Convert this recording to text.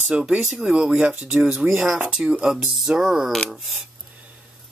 So basically what we have to do is we have to observe.